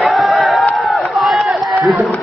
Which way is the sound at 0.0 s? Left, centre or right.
Centre.